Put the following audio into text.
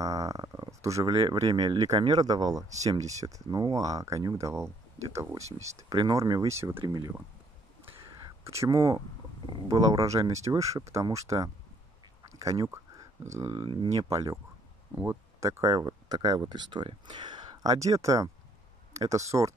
В то же время Ликомера давала 70, ну а Канюк давал где-то 80. При норме высева 3 миллиона. Почему была урожайность выше? Потому что Канюк не полег. Вот такая вот история. Одета — это сорт.